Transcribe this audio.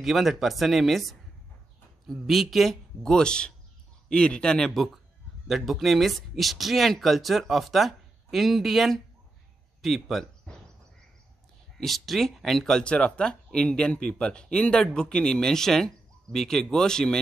Given that person name is B.K. Ghosh. He written a book. That book name is History and Culture of the Indian People. History and Culture of the Indian People. In that book, he mentioned, B.K. Ghosh, he